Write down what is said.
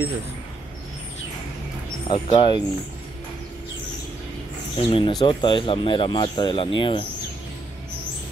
Acá en Minnesota es la mera mata de la nieve.